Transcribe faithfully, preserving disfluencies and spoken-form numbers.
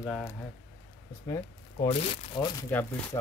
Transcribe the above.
रहा है, उसमें कौड़ी और गैप बीट्स।